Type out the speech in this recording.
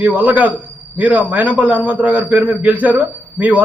మీ వల్ల కాదు. మీరు మైనంపల్లి హనుమంతరావు గారి పేరు మీద గెలిచారు, మీ వల్ల.